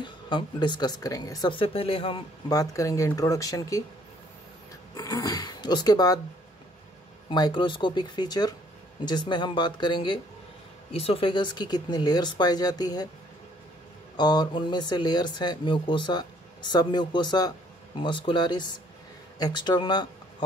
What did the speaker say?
हम डिस्कस करेंगे। सबसे पहले हम बात करेंगे इंट्रोडक्शन की, उसके बाद माइक्रोस्कोपिक फीचर जिसमें हम बात करेंगे इसोफेगस की कितनी लेयर्स पाई जाती है और उनमें से लेयर्स हैं म्यूकोसा, सब म्यूकोसा, मस्कुलरिस, एक्सटर्ना।